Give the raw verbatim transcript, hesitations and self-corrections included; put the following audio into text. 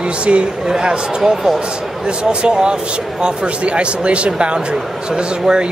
You see it has twelve volts. This also off offers the isolation boundary. So this is where you